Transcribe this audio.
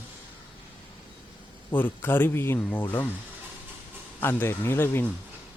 ஒரு கருவியின் மூலம் அந்த நிலவின்